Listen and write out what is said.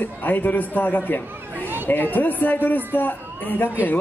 アイドルスター学園、豊洲アイドルスター学園。